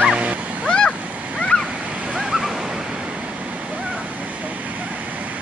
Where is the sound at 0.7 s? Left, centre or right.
Left.